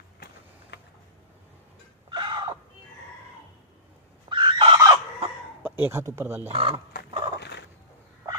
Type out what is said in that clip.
एक हाथ ऊपर डाल ले।